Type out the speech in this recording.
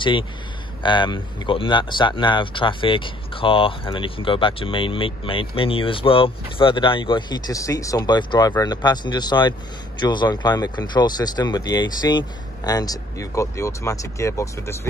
You've got sat nav, traffic, car, and then you can go back to main menu as well. Further down, you've got heated seats on both driver and the passenger side, dual zone climate control system with the AC, and you've got the automatic gearbox with this.